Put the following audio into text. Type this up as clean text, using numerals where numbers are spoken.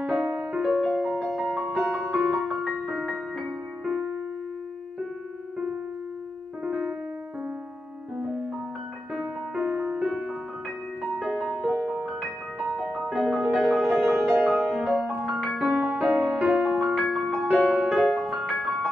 (no speech)